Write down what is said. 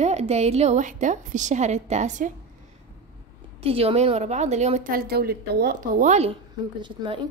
داير له واحدة في الشهر التاسع تيجي يومين ورا بعض، اليوم الثالث تولد طوالي من كثرة ما.